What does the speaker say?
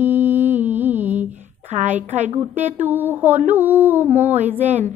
খাই খাই গোটেইটো হলো মই যেন।